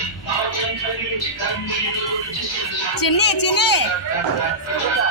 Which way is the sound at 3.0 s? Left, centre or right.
Left.